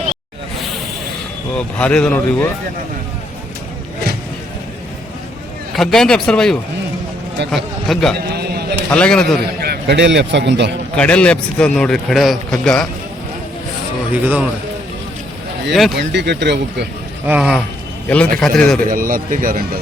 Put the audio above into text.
ಓ, ಭಾರಿ ಅದ ನೋಡ್ರಿ ಇವು. ಕಗ್ಗ ಏನ್ರಿ ಅಪ್ಸರ್ ಬಾಯಿ ಇವು? ಕಗ್ಗ ಅಲ್ಲಾಗೇನದವ್ರಿ? ಕಡೆಯಲ್ಲಿ ಎಪ್ಸಾಕುಂತ. ಕಡೆಯಲ್ಲಿ ಎಪ್ಸಿತದ ನೋಡ್ರಿ ಕಡೆ ಕಗ್ಗ. ಸೊ ಹೀಗದಾವ ನೋಡ್ರಿ. ಏನ್ ಬಂಡಿ ಕಟ್ರಿ ಅವಕ್ಕೆ. ಹಾಂ, ಎಲ್ಲದಕ್ಕೆ ಖಾತ್ರಿ ಇದಾವ್ರಿ. ಎಲ್ಲದಕ್ಕೆ ಗ್ಯಾರಂಟಿ.